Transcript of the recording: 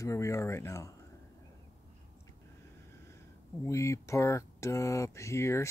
Where we are right now. We parked up here.